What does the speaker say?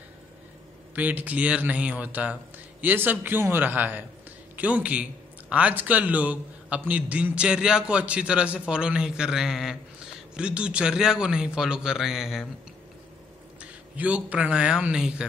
पेट clear नहीं होता। ये सब क्यों हो रहा है? क्योंकि आजकल लोग अपनी दिनचर्या को अच्छी तरह से फॉलो नहीं कर रहे हैं, ऋतुचर्या को नहीं फॉलो कर रहे हैं, योग प्राणायाम नहीं कर।